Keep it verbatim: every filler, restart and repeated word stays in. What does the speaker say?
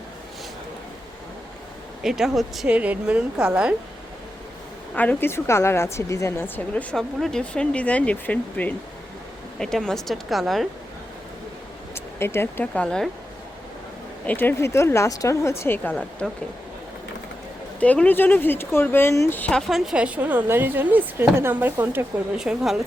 এটা হচ্ছে red maroon colour. আরও কিছু কালার আছে, ডিজাইন আছে, এগুলো সবগুলো different design, different print. এটা মাস্টার্ড কালার, এটা একটা কালার, এটার ভিতর লাস্ট ওয়ান হচ্ছে এই কালারটা। ওকে, তো এগুলোর জন্য ভিজিট করবেন সাফান ফ্যাশন। অনলাইনের জন্য স্ক্রিনে নাম্বার কন্ট্যাক্ট করবেন। সবাই ভালো।